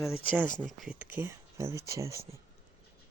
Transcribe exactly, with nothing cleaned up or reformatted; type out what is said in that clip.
Величезні квітки, величезні.